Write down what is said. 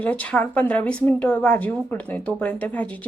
छान 15-20 मिनटं भाजी उकडत नाही तोपर्यंत भाजीची.